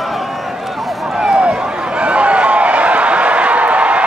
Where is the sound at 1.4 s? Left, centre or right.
Right.